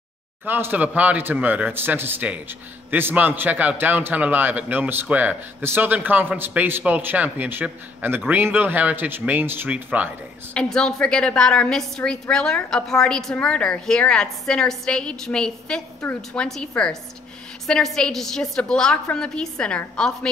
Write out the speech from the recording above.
Cost of A Party to Murder at Center Stage. This month, check out Downtown Alive at Noma Square, the Southern Conference Baseball Championship, and the Greenville Heritage Main Street Fridays. And don't forget about our mystery thriller, A Party to Murder, here at Center Stage, May 5th through 21st. Center Stage is just a block from the Peace Center, off Main.